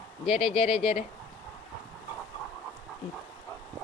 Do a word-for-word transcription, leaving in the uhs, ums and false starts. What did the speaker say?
Дьэрэ, дьэрэ, дьэрэ.